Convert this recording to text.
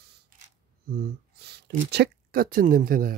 좀 책 같은 냄새 나요.